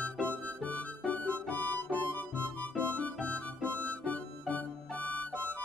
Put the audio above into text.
(no speech)